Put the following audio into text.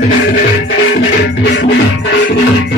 (no speech)